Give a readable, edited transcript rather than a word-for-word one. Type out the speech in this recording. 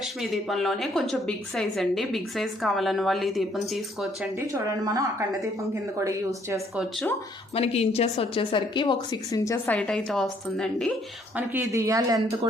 లక్ష్మీ దీపంలోనే కొంచెం big size అండి. Big size కావాలన్న వాళ్ళు ఈ దీపం తీసుకోవచ్చండి. చూడండి, మనం అఖండ దీపం కింద కూడా యూస్ చేసుకోవచ్చు. మనకి ఇంచెస్ వచ్చేసరికి ఒక 6 ఇంచెస్ హైట్ అయితే వస్తుందండి. మనకి ఈ దియా లెంత్ కూడా.